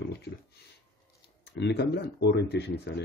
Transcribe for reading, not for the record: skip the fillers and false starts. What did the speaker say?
Jechuudha. Inni kan biraan orientation isaanii.